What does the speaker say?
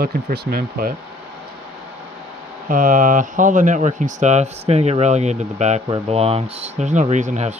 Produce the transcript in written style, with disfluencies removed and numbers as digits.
Looking for some input. All the networking stuff is going to get relegated to the back where it belongs. There's no reason to have